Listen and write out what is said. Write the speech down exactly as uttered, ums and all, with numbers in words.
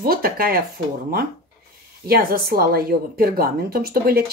Вот такая форма. Я заслала ее пергаментом, чтобы легче.